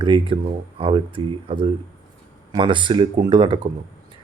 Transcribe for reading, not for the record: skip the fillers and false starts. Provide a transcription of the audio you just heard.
ആഗ്രഹിക്കുന്നു, ആ വ്യക്തി അത് മനസ്സിൽ കൊണ്ട് നടക്കുന്നു.